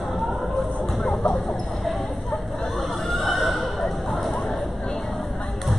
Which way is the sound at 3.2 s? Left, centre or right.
Centre.